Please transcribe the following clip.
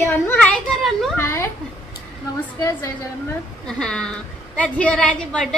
ଅନୁ, ହାଏ କର ଅନୁ। ହାଏ, ନମସ୍କାର, ଜୟ ଜଗନ୍ନାଥ। ହଁ, ତା ଝିଅର ଆଜି ବର୍ଥଡେ।